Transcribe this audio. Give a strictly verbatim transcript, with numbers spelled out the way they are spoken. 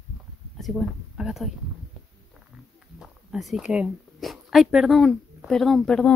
Así que bueno, acá estoy. Así que... Ay, perdón, perdón, perdón.